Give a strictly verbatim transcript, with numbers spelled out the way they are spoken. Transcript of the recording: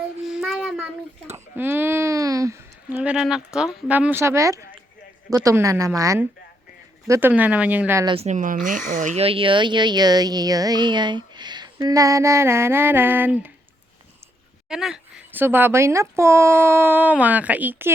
Mala mamita. Mm. A ver, anak ko. Vamos a ver. Gutom na naman. Gutom na naman yung lalabs ni Mami. Oy, oy, oy, oy, oy, oy, oy. La, la, la, la, la. Yan na. So, babay na po, mga kaiki.